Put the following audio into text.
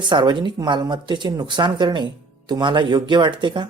सार्वजनिक मालमत्तेचे नुकसान करणे तुम्हाला योग्य वाटते का?